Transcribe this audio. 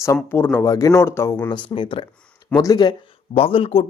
ಸಂಪೂರ್ಣವಾಗಿ ನೋಡ್ತಾ ಹೋಗೋಣ ಸ್ನೇಹಿತರೆ. ಮೊದಲಿಗೆ ಬಾಗಲಕೋಟೆ.